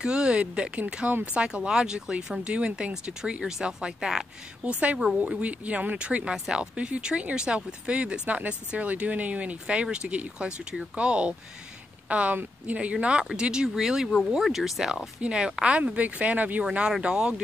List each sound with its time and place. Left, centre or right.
0.0 s speech: centre
4.9 s speech: centre
5.4 s speech: right
12.9 s speech: centre
15.1 s speech: centre
17.0 s speech: centre